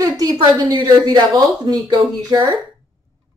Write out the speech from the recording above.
50 for the New Jersey Devils, Nico Hischier.